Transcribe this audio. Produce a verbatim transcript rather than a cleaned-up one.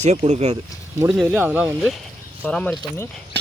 கொடுக்காது. முடிஞ்ச வரையும் அதெல்லாம் வந்து பராமரிப்பு பண்ணி.